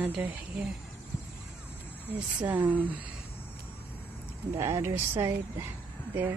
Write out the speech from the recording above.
Another here is the other side there.